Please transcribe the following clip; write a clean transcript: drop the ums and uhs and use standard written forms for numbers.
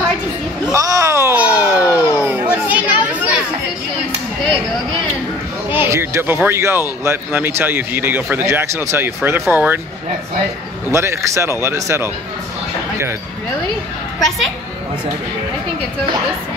Hard to see. Oh! Well, see, now it's Okay, go again. Here, before you go, let me tell you if you need to go further. Jackson will tell you further forward. Let it settle. Let it settle. Good. Really? Press it. 1 second. I think it's over this way.